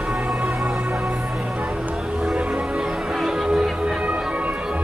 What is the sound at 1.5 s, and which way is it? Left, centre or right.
Music, right.